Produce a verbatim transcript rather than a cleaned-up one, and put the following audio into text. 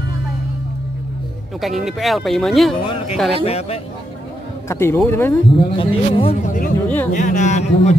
Nu kenging di P L P ieu mah nya. Mohon kenging di P L P. Katilu itu mah. Katilu, mohon katilu. Nya. Nya ada anu.